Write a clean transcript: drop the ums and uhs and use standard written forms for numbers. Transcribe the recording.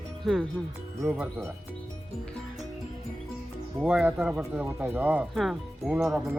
ಹ್ಞೂ ಹ್ಞೂ ಬ್ಲೂ ಬರ್ತದೆ. ಹೂವು ಯಾವ ಥರ ಬರ್ತದೆ ಗೊತ್ತಾ ಇದು? ಹೂವಿನವರ ಬಂದು.